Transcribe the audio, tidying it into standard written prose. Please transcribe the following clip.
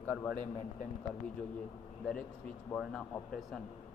વડે મેન્ટેન કરવી જોઈએ. દરેક સ્વિચ બોર્ડના ઓપરેશન.